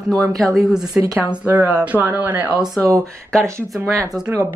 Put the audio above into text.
Norm Kelly, who's the city councillor of Toronto, and I also got to shoot some rants. I was gonna go